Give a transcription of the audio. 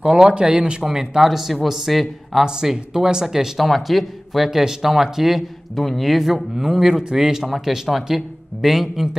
Coloque aí nos comentários se você acertou essa questão aqui. Foi a questão aqui do nível número 3, tá uma questão aqui bem interessante.